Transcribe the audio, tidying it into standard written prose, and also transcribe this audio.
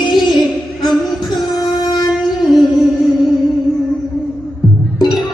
อำพัน